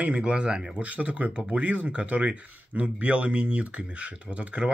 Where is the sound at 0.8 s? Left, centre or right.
Right.